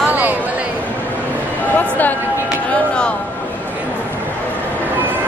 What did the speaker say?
Walay, walay. What's that? I don't know.